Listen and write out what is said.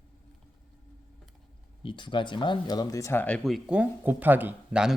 이 두 가지만 여러분들이 잘 알고 있고 곱하기, 나누기.